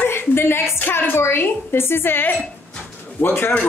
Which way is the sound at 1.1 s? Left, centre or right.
Left.